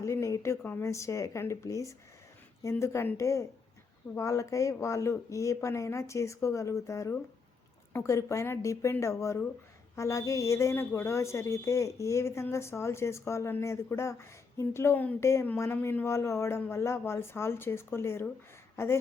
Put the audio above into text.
మళ్ళీ negative comments చేయకండి please. ఎందుకంటే వాళ్ళకై వాళ్ళు ఏ పనైనా చేసుకోగలుగుతారు, ఒకరిపైన డిపెండ్ అవ్వరు. అలాగే ఏదైనా గొడవ జరిగితే ఏ విధంగా సాల్వ్ చేసుకోవాలనేది కూడా ఇంట్లో ఉంటే మనం ఇన్వాల్వ్ అవ్వడం వల్ల వాళ్ళు సాల్వ్ చేసుకోలేరు. అదే.